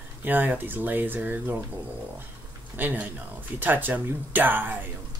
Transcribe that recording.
You know, I got these lasers, blah, blah, blah. And I know, if you touch them, you die.